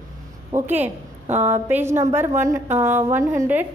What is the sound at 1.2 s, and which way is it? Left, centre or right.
Speech, right.